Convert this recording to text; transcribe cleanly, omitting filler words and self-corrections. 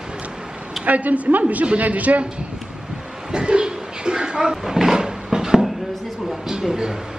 Items iman bishi banai dise.